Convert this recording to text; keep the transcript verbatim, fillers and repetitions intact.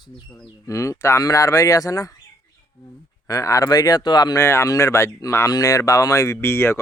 হুম, তা আপনার আর বাইরে আছে না? হ্যাঁ, আর বাইরে তো আপনি আপনার ভাই, আপনার বাবা মা বিয়ে।